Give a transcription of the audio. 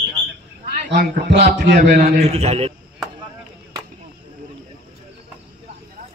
अंक प्राप्त किया बेला ने।